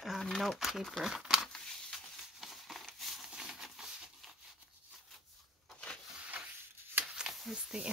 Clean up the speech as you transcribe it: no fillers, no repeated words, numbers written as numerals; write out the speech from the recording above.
note paper. Here's the